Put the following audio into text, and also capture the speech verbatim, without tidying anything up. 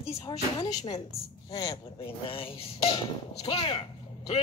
These harsh punishments. That would be nice. Squire!